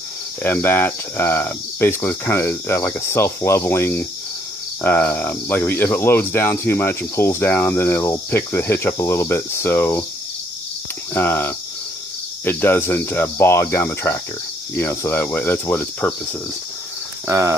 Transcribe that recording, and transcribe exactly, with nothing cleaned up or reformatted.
And that uh, basically is kind of uh, like a self-leveling, uh, like if it loads down too much and pulls down, then it'll pick the hitch up a little bit so uh, it doesn't uh, bog down the tractor, you know, so that way, that's what its purpose is. Uh,